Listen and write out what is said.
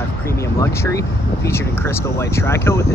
Premium Luxury, featured in crystal white tricoat with a